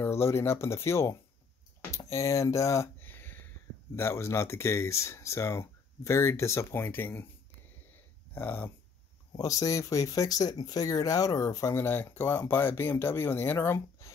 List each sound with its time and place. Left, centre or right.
0.0 s speech: left
3.0 s speech: left
8.4 s speech: left
9.4 s speech: left